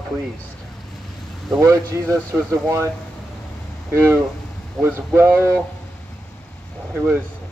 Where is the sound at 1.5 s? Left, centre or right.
Right.